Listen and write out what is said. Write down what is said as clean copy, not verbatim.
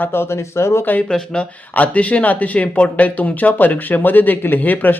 आहोत आणि सर्व काही प्रश्न अतिशय ना अतिशय इम्पॉर्टंट आहे. तुमच्या परीक्षेमध्ये देखील हे प्रश्न.